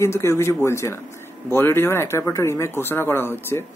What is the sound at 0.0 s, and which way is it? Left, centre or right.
A man's voice, left.